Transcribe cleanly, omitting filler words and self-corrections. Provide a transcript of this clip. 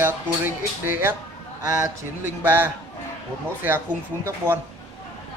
Touring XDS A903, một mẫu xe khung full carbon.